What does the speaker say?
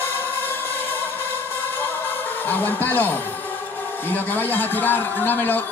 Aguantalo. Y lo que vayas a tirar, no me lo.